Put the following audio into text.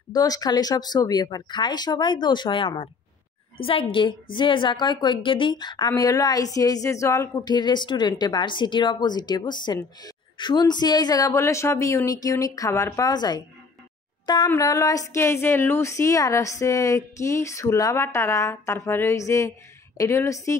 দোষ খালি সব ছবি এফার খাই সবাই, দোষ হয় আমার। যাইগে যে যা কয় কইগে দি। আমি হলো আইসি এই যে জলকুঠির রেস্টুরেন্টে, ভার্সিটির অপোজিটে, বুঝছেন? শুনছি এই জায়গা বলে সব ইউনিক ইউনিক খাবার পাওয়া যায়। তা আমরা হলো আজকে এই যে লুচি আর আছে কি ছোলা বাটারা, তারপরে ওই যে এটা হলো।